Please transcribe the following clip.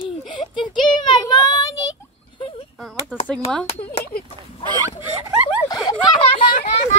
Just give me my money. What the Sigma?